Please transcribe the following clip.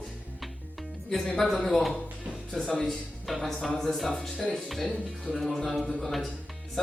Jest mi bardzo miło przedstawić dla Państwa zestaw czterech ćwiczeń, które można wykonać.